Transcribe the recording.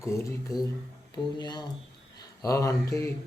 കൊരികർപ്പു ഞാൻ ആണ്ടേ.